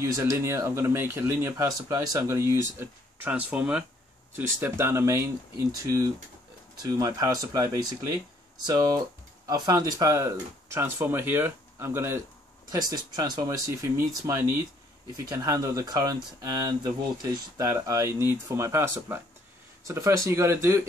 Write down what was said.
Use a linear, I'm going to make a linear power supply, so I'm going to use a transformer to step down a main into my power supply basically. So I found this power transformer here. I'm going to test this transformer, see if it meets my need, if it can handle the current and the voltage that I need for my power supply. So the first thing you got to do